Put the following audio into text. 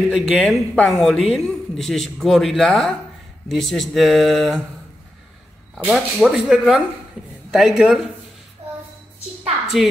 Again, pangolin. This is gorilla. This is the what? What is that one? Tiger. Cheetah.